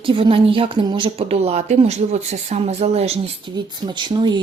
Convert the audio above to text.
Які вона ніяк не може подолати. Можливо, це саме залежність від смачної.